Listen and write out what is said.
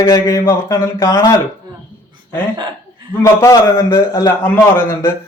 ആയി കഴിയുമ്പോ അവർക്കാണെങ്കിലും കാണാലോ. ഇപ്പം പപ്പ പറയുന്നുണ്ട്, അല്ല അമ്മ പറയുന്നുണ്ട്.